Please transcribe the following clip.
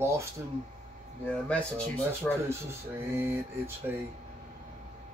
Boston, Yeah, Massachusetts, right? And it's a